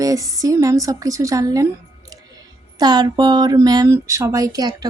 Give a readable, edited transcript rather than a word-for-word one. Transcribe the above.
এসেছি, ম্যাম সব কিছু জানলেন। তারপর ম্যাম সবাইকে একটা।